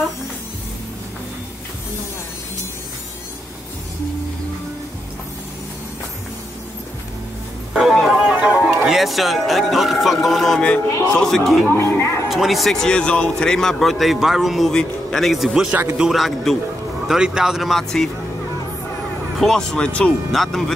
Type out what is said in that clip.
Yes, sir. I know what the fuck going on, man. Sosa Geek, 26 years old. Today my birthday. Viral movie. Y'all niggas wish I could do what I could do. 30,000 in my teeth. Porcelain too. Not them.